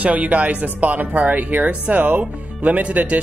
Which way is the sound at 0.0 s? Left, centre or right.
Right.